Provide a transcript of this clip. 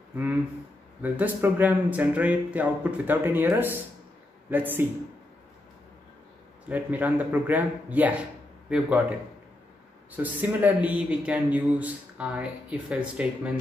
Will this program generate the output without any errors? Let's see. Let me run the program. Yeah, we've got it. So similarly, we can use if else statements.